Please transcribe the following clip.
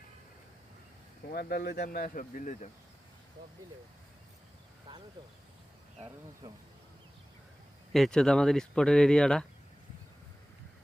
তোমারটা লইতাম না, সব দিলে যাম। সব দিলে। আর এই হচ্ছে তো আমাদের স্পটের এরিয়াটা।